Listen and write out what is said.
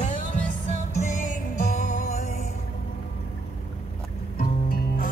Tell me something, boy.